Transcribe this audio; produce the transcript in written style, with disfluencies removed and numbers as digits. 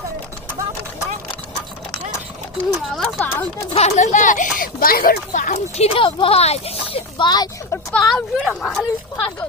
আমার পাম্পটা ভালো না ভাই, ওর পাম্প কিনা ভাই, ভাই ওর পাম্প শুনে মানুষ পাগল।